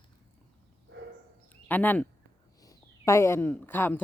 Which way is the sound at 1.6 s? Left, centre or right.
Centre.